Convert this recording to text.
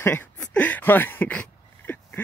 Like.